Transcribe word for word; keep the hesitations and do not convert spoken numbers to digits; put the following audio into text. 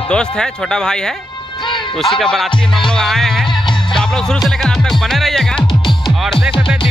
दोस्त है, छोटा भाई है, तो उसी का बाराती में हम लोग आए हैं। तो आप लोग शुरू से लेकर अंत तक बने रहिएगा और देख सकते हैं।